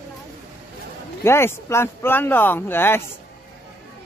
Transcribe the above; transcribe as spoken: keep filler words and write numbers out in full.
Guys, pelan-pelan dong, guys.